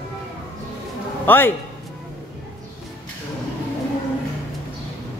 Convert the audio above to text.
Hoy!